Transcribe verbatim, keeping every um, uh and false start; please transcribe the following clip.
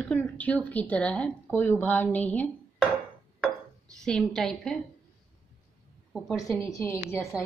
बिल्कुल ट्यूब की तरह है, कोई उभार नहीं है, सेम टाइप है, ऊपर से नीचे एक जैसा।